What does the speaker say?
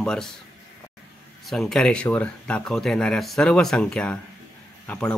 Numbers. संख्या रेषेवर दाखवता येणाऱ्या सर्व संख्या आपण.